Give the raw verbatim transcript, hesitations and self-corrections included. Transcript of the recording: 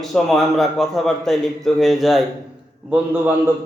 সময় আমরা কথাবার্তায় লিপ্ত হয়ে যাই, বন্ধু বান্ধব।